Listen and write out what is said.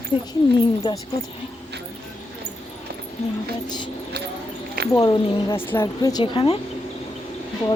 দেখি নিম গাছ কোথায়, নিম গাছ, বড় নিম গাছ লাগবে যেখানে বড়।